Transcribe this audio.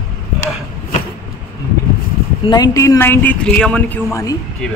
1993 अमन क्यों मानी?